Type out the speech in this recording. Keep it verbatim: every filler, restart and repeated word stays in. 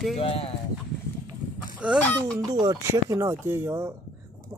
Ờ, đu đu chiếc cái nó chỉ có.